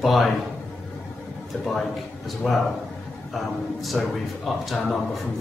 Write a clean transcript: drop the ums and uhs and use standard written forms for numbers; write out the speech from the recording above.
Buy the bike as well. So we've upped our number from